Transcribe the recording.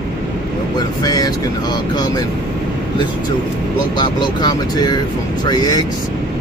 Where the fans can come and listen to blow-by-blow commentary from Trae X.